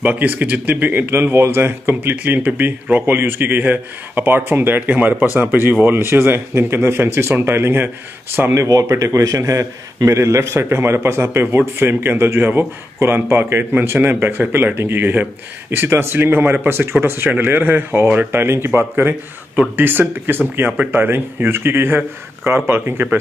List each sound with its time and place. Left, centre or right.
0.0 s speech: right
8.6 s speech: right